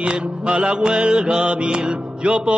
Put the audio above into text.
A la huelga mil, yo.